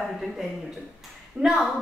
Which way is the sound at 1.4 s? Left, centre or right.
Centre.